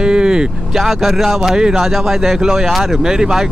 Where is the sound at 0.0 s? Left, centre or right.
Centre.